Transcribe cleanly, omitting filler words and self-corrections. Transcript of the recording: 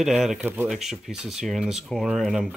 I did add a couple extra pieces here in this corner, and I'm